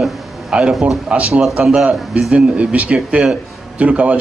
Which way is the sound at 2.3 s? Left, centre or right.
Right.